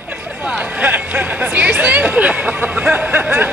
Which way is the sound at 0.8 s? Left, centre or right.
Right.